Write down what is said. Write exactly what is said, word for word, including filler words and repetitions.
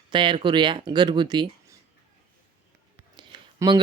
तयार करूया घरगुती. मंगळ.